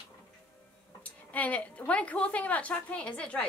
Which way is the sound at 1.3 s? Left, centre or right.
Centre.